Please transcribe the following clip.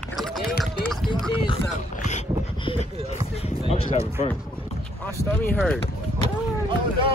I'm just having fun. My stomach hurt.